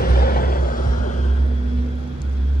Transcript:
(no speech)